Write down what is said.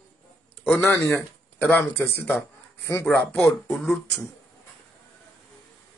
Òun náà nìyẹn, ẹ bá mi tẹ̀ síta fún Bra Paul Olótù.